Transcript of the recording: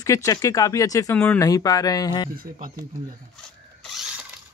इसके चक्के काफ़ी अच्छे से मुड़ नहीं पा रहे हैं। पाती से पाती घूम जाता है।